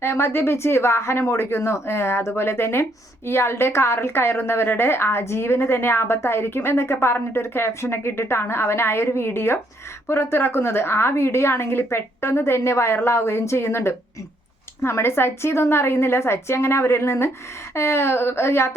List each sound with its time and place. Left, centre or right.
0.0 s a woman's voice: left